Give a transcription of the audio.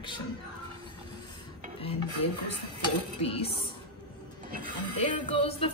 And there goes the fourth piece. And there goes the